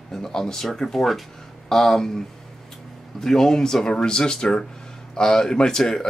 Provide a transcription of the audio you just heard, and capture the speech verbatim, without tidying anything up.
in, on the circuit board. Um, the ohms of a resistor, uh, it might say